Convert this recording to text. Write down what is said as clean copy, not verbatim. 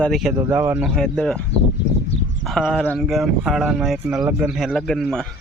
તારીખે તો જવાનું છે હારાન ગામ, હાડાના એકના લગ્ન છે, લગ્નમાં.